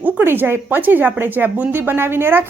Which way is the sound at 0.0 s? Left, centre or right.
Right.